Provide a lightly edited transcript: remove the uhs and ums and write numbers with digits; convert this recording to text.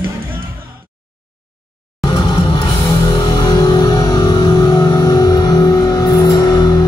(no speech)